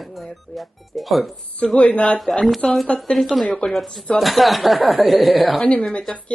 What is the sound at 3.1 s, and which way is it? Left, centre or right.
Speech, centre.